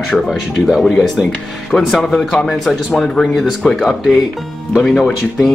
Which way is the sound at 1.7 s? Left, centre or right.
Centre.